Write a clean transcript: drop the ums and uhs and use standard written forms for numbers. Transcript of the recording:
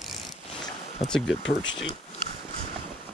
That's a good perch too.